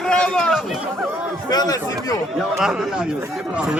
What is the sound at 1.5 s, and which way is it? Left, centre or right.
Speech, left.